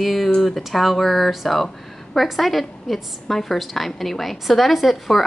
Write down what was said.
View, the tower, so we're excited. It's my first time anyway. So that is it for